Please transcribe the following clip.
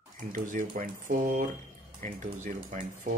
into 0.4 into 0.4.